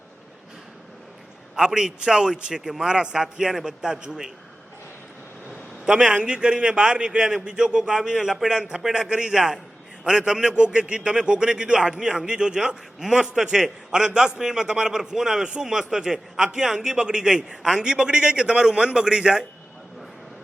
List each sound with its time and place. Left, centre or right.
1.5 s a man's voice: centre
5.5 s a man's voice: centre